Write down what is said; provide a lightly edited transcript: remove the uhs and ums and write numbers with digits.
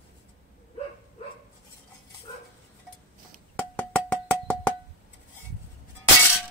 (no speech)